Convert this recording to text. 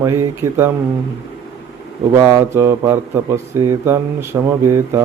মহীক্ষিতম। Ubach Partha পশ্যেতান সমবেতা।